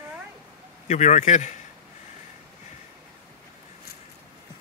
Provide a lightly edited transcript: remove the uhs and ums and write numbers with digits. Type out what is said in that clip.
You'll be right, kid.